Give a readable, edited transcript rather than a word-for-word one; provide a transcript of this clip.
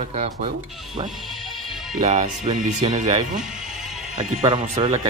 Cada juego. Bueno, las bendiciones de iPhone. Aquí para mostrar la calidad.